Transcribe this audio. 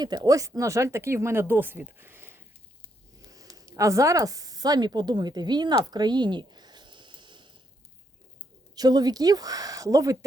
Ось, на жаль, такий в мене досвід. А зараз, самі подумайте, війна в країні. Чоловіків ловить.